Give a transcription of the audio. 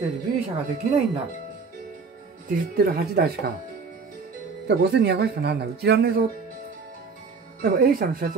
てる B 社ができないんだって言ってる8台しか。だから5200円しかなんない。うちやんねえぞ。だから A 社の社長。